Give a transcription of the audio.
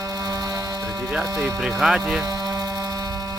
При 9-й бригаді.